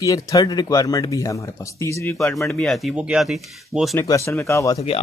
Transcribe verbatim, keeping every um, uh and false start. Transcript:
एक third requirement भी है हमारे पास, तीसरी रिक्वायरमेंट भी आई थी, वो क्या थी, वो उसने क्वेश्चन में कहा हुआ था कि।